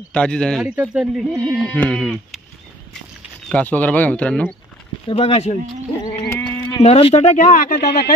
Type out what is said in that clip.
ताजी जाईल. गाडीतच चालली. कास वगैरे बघा मित्रांनो. हे बघा शेळी, नरम चटक घ्या आकाश दादा.